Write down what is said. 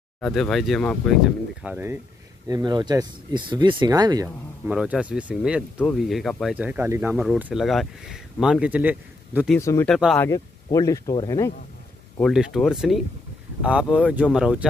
राधे भाई जी, हम आपको एक ज़मीन दिखा रहे हैं। ये मरौचा ईस्वी सिंह है भैया, मरौचा ईस्वी सिंह में ये 2 बीघे का पैच है, काली डामर रोड से लगा है। मान के चलिए 200-300 मीटर पर आगे कोल्ड स्टोर है, नहीं कोल्ड स्टोर से नहीं आप जो मरौचा।